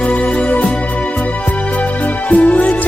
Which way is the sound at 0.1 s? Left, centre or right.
Left.